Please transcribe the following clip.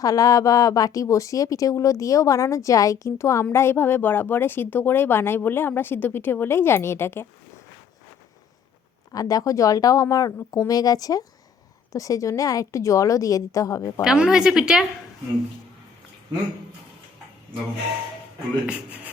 থালা বা বাটি বসিয়ে পিঠেগুলো দিয়েও বানানো যায়, কিন্তু আমরা এভাবে বরাবরে সিদ্ধ করেই বানাই বলে আমরা সিদ্ধ পিঠে বলেই জানি এটাকে। আর দেখো জলটাও আমার কমে গেছে, তো সেই জন্যে আর একটু জলও দিয়ে দিতে হবে। কেমন হয়েছে পিঠে? হুম হুম।